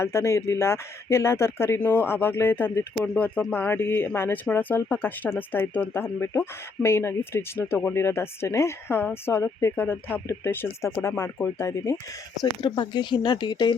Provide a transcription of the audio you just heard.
ಸಾಲ್ತಾನೆ ಇರಲಿಲ್ಲ. ಎಲ್ಲ ತರಕಾರಿನೂ ಆವಾಗಲೇ ತಂದಿಟ್ಕೊಂಡು ಅಥವಾ ಮಾಡಿ ಮ್ಯಾನೇಜ್ ಮಾಡೋದು ಸ್ವಲ್ಪ ಕಷ್ಟ ಅನ್ನಿಸ್ತಾ ಇತ್ತು ಅಂತ ಅಂದ್ಬಿಟ್ಟು ಮೇಯ್ನಾಗಿ ಫ್ರಿಜ್ನ ತೊಗೊಂಡಿರೋದು ಅಷ್ಟೇ. ಸೊ ಅದಕ್ಕೆ ಬೇಕಾದಂಥ ಪ್ರಿಪ್ರೇಷನ್ಸ್ನ ಕೂಡ ಮಾಡ್ಕೊಳ್ತಾ ಇದ್ದೀನಿ. ಸೊ ಇದ್ರ ಬಗ್ಗೆ ಇನ್ನೂ ಡೀಟೇಲ್.